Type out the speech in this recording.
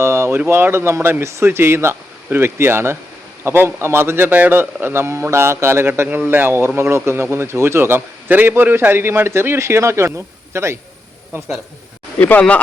ഒരുപാട് നമ്മുടെ മിസ്സ് ചെയ്യുന്ന ഒരു വ്യക്തിയാണ്. അപ്പം മാത്തൻ ചേട്ടായോട് നമ്മുടെ ആ കാലഘട്ടങ്ങളിലെ ആ ഓർമ്മകളൊക്കെ നമുക്കൊന്ന് ചോദിച്ചു നോക്കാം. ചെറിയ ഇപ്പോൾ ഒരു ശാരീരികമായിട്ട് ചെറിയൊരു ക്ഷീണമൊക്കെ വന്നു. ചേട്ടായി നമസ്കാരം. ഇപ്പം.